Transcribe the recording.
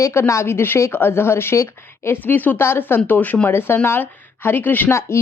Navid Shaikh, Azhar Shaikh, SV Sutar, Santosh Madsanal, Harikrishna E.